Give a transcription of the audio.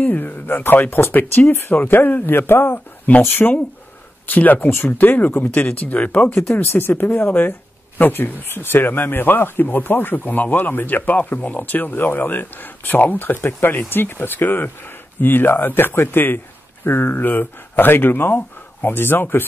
D'un travail prospectif sur lequel il n'y a pas mention qu'il a consulté le comité d'éthique de l'époque, qui était le CCPRB. Donc c'est la même erreur qui me reproche, qu'on envoie dans Mediapart, le monde entier, en disant regardez, M. Raoult ne respecte pas l'éthique parce que il a interprété le règlement en disant que